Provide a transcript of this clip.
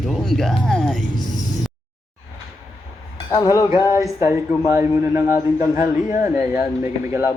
Doon, guys. And hello guys, tayo kumain muna ng ating tanghalian. Ayan, mega mega love.